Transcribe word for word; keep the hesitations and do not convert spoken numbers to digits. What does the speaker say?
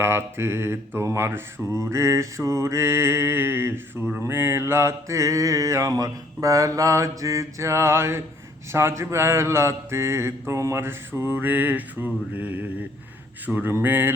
রাতে তোমার সুরে সুরে সুর মেলাতে আমার বেলা যে যায়, সাঁঝ বেলাতে তোমার সুরে সুরে সুর।